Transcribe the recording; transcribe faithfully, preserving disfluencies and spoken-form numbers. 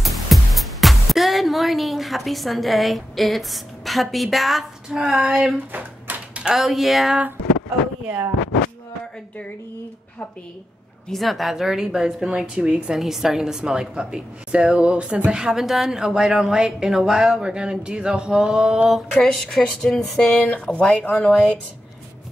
Good morning, happy Sunday. It's puppy bath time. Oh yeah, oh yeah. You are a dirty puppy. He's not that dirty, but it's been like two weeks and he's starting to smell like puppy. So since I haven't done a white on white in a while, we're gonna do the whole Chris Christensen white on white.